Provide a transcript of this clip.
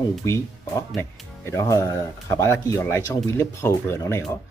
ဝီ ဢေႃႈ ၼႆႉ ဢေႃႈ ၶႃႈပႃးၵီႈဢွၼ်ႇလၢႆးၶျွင်ႈဝီ လႄႈ ၽဝ်ႇပိူၼ်ႈၼေႃႈၼႆႉဢေႃႈ။